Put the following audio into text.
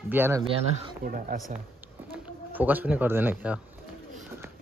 बिहान बिहान। एउटा आशा। फोकस पनि गर्दैन क्या।